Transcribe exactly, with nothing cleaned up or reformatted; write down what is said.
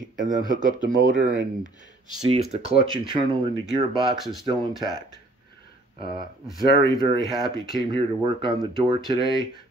And then hook up the motor and see if the clutch internal in the gearbox is still intact. Uh, very, very happy. Came here to work on the door today.